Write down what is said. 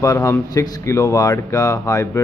पर हम 6 किलोवाट का हाइब्रिड।